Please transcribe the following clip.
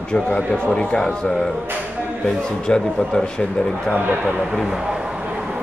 Giocate fuori casa, pensi già di poter scendere in campo per la prima?